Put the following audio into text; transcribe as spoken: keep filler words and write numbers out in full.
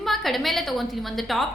ಕಡಿಮೆಲೆ ತೊಗೊತೀನಿ. ಒಂದು ಟಾಪ್.